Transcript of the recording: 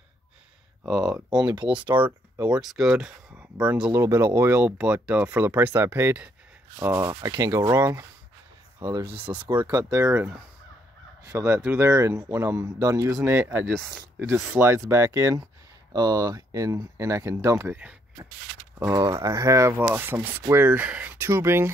Only pull start. It works good. Burns a little bit of oil, but for the price that I paid, I can't go wrong. There's just a square cut there, and shove that through there, and when I'm done using it, it just slides back in, and I can dump it. I have some square tubing.